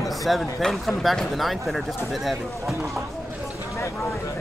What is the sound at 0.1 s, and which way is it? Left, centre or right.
Speech, centre.